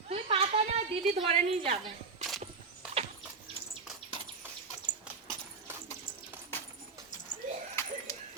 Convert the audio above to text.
তুই পাতা না, দিদি ধরে নিয়ে যাবে।